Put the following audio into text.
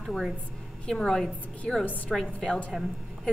Afterwards, hemorrhoids, Hero's strength failed him.